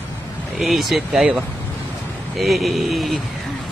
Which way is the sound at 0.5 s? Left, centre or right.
Centre.